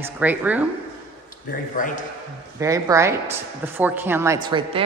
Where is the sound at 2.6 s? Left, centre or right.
Centre.